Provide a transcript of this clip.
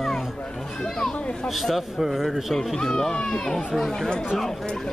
Stuff for her so she can walk.